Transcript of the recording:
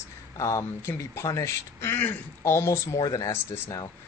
Can be punished almost more than Estus now.